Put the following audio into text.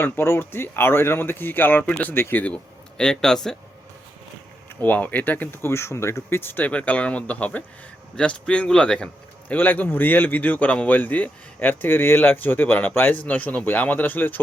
পরবর্তী আরও এটার মধ্যে কী কী কালার প্রিন্ট আছে দেখিয়ে দেবো। এই একটা আছে, ওয়াও, এটা কিন্তু খুবই সুন্দর, একটু পিচ টাইপের কালারের মধ্যে হবে। জাস্ট প্রিন্টগুলো দেখেন, এগুলো একদম রিয়েল ভিডিও করা মোবাইল দিয়ে, এর থেকে রিয়েল আর কিছু হতে পারে না। প্রাইস 990। আমাদের আসলে।